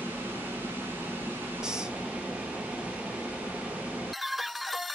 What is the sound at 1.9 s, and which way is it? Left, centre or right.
Vehicle, centre.